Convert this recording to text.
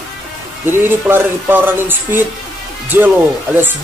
Jadi ini pelari dari Power Running Speed, Jelo alias.